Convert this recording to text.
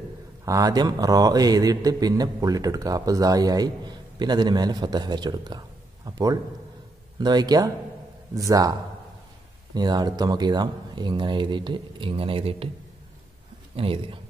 ആദ്യം റോ എഴുതിയിട്ട് പിന്നെ പുള്ളിട്ടെടുക്കുക. അപ്പോൾ സായി ആയി. പിന്നെ അതിന് മേലെ ഫതഹ് വരച്ചെടുക്കുക. അപ്പോൾ എന്താ വായിക്കുക? സ. ഇനി ഇത് അടുത്ത നമുക്ക് എഴുതാം. ഇങ്ങനെ എഴുതിയിട്ട് ഇങ്ങനെ എഴുതിയിട്ട് ഇങ്ങനെ എഴുതി.